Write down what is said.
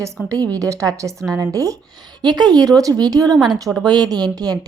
చేసుకుంటూ ఈ video start చేస్తున్నానండి. ఇక ఈరోజు వీడియోలో మనం చూడబోయేది ఏంటి అంటే,